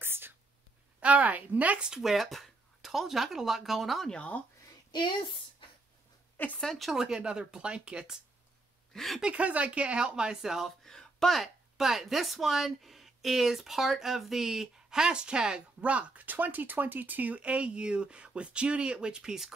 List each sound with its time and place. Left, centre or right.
0.0 s whispering: right
1.0 s a woman's voice: right
1.9 s speech: centre
4.1 s speech: centre
6.3 s a woman's voice: left
6.6 s speech: centre
6.9 s speech: centre
8.9 s speech: centre
9.2 s speech: right
10.8 s speech: centre